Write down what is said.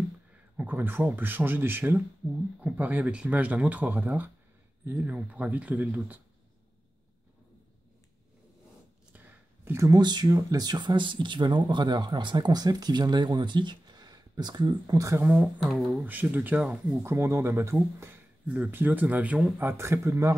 Encore une fois, on peut changer d'échelle ou comparer avec l'image d'un autre radar et on pourra vite lever le doute. Quelques mots sur la surface équivalent radar. Alors c'est un concept qui vient de l'aéronautique, parce que contrairement au chef de quart ou au commandant d'un bateau, le pilote d'un avion a très peu de marge.